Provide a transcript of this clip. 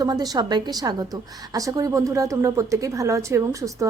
তোমাদের সবাইকে স্বাগত। আশা করি বন্ধুরা তোমরা প্রত্যেকেই ভালো আছো এবং সুস্থ।